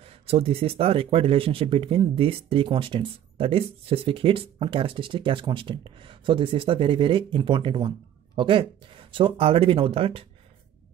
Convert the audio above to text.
So this is the required relationship between these three constants, that is specific heats and characteristic gas constant. So this is the very very important one. Okay, so already we know that.